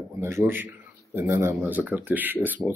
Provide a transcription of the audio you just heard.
أبونا جورج إن أنا ما ذكرتش اسم.